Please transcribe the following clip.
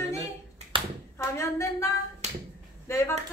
하면 된다. 내 박자.